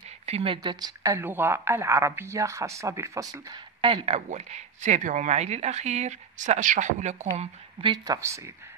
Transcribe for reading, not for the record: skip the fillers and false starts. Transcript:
في مادة اللغة العربية خاصة بالفصل الأول. تابعوا معي للأخير، سأشرح لكم بالتفصيل.